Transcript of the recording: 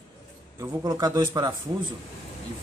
Eu vou colocar dois parafusos e